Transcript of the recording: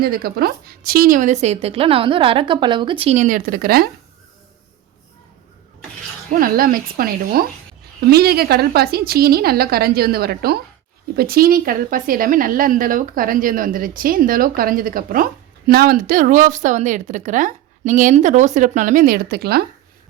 அதுக்கப்புறம் சீனி வந்து சேர்த்துக்கலாம். நான் வந்து ஒரு அரை கப் அளவுக்கு சீனி வந்து எடுத்துருக்கிறேன். இப்போ நல்லா மிக்ஸ் பண்ணிவிடுவோம். இப்போ மீதி இருக்க கடல் பாசியும் சீனி நல்லா கரைஞ்சி வந்து வரட்டும். இப்போ சீனி கடல் பாசி எல்லாமே நல்லா இந்த அளவுக்கு கரைஞ்சி வந்து வந்துருச்சு. இந்த அளவுக்கு கரைஞ்சதுக்கப்புறம் நான் வந்துட்டு ரூஅப்ஸா வந்து எடுத்துருக்கிறேன். நீங்கள் எந்த ரோஸ் சிரப்னாலுமே இந்த எடுத்துக்கலாம்.